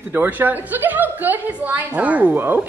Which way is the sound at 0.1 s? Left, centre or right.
Right.